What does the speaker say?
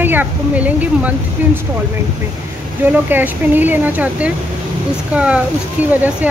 ये आपको मिलेंगे मंथली इंस्टॉलमेंट में। जो लोग कैश पे नहीं लेना चाहते उसकी वजह से।